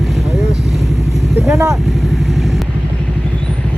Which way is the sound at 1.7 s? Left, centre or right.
Centre.